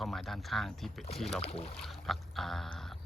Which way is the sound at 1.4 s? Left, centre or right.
Left.